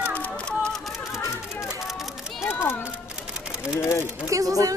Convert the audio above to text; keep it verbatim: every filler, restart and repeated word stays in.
Ey, ey, Ey.